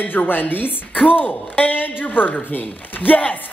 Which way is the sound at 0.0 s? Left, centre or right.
Left.